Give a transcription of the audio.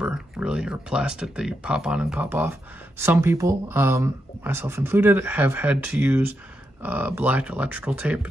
Really, or plastic that you pop on and pop off. Some people, myself included, have had to use black electrical tape.